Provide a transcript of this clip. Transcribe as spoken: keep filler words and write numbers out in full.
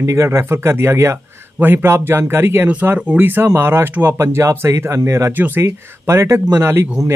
Chandigarh refer कर दिया गया। वहीं प्राप्त जानकारी के अनुसार उड़ीसा, महाराष्ट्र व पंजाब सहित अन्य राज्यों से पर्यटक मनाली घूमने।